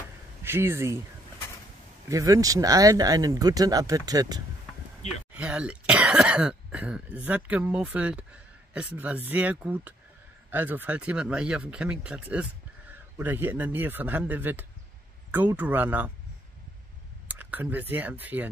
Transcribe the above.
Jeezy. Wir wünschen allen einen guten Appetit. Ja. Herrlich. Satt gemuffelt. Essen war sehr gut. Also falls jemand mal hier auf dem Campingplatz ist oder hier in der Nähe von Handewitt, Goat Runner. Können wir sehr empfehlen.